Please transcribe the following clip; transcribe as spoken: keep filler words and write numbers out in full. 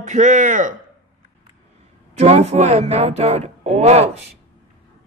Care. Drive for a meltdown or else.